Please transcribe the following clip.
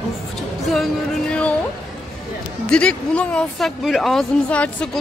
Of, çok güzel görünüyor. Direkt bunu alsak, böyle ağzımızı açsak.